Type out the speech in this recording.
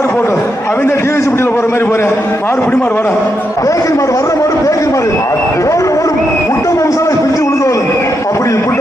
போட்டு அவன் தான் டிவிசி பிடியில போற மாதிரி போறேன். மாடு பிடி மாடு வாடா. பேக்கரி மாடு வர்ற மாடு பேக்கரி மாடு ஓடு ஓடு முட்டை மாம்சால பிஞ்சு விழுந்து அப்படி.